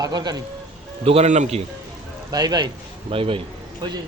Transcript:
বাকরখানি। দোকানের নাম কি? Bye bye. Bye bye. ওই যে।